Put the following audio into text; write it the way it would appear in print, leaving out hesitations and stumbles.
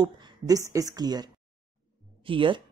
Hope this is clear. Here